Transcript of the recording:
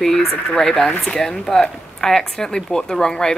Of the Ray-Bans again, but I accidentally bought the wrong Ray.